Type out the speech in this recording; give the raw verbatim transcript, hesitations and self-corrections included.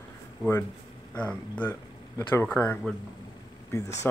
would, um, the, the total current would be the sum.